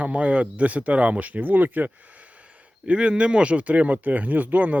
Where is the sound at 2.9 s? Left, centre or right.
Right.